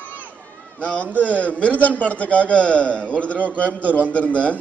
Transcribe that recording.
நான் வந்து மிருதன் படத்துக்காக ஒரு தடவை கோயம்புத்தூர் வந்திருந்தேன்.